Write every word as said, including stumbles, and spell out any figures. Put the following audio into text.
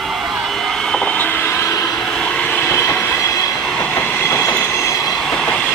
(no speech)